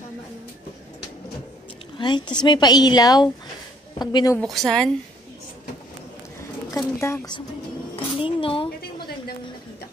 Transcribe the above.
Tama, no? Ay, tas may pailaw. Pag binubuksan. Ganda. Gusto ko. Galing, no? Ito yung magandang nakita.